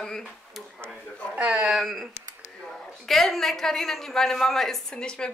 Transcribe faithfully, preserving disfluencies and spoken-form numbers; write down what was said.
Ähm, ähm, gelben Nektarinen, die meine Mama isst, sind nicht mehr